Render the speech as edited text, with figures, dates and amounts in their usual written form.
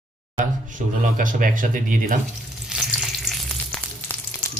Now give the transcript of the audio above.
শুকনো লঙ্কা সব একসাথে দিয়ে দিলাম।